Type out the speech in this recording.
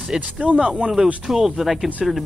It's still not one of those tools that I consider to